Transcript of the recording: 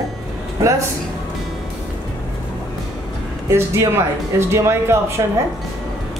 Plus HDMI का option है।